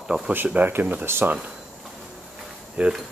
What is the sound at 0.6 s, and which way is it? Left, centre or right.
Speech, right.